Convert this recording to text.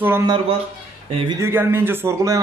Soranlar var. Video gelmeyince sorgulayan